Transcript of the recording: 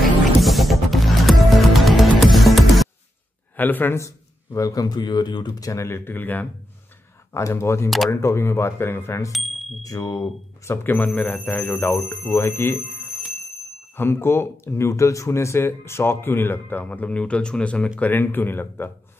Hello friends, welcome to your YouTube channel electrical Gyan. आज हम बहुत ही इंपॉर्टेंट टॉपिक में बात करेंगे फ्रेंड्स, जो सबके मन में रहता है, जो डाउट, वो है कि हमको न्यूट्रल छूने से शॉक क्यों नहीं लगता, मतलब न्यूट्रल छूने से हमें करंट क्यों नहीं लगता।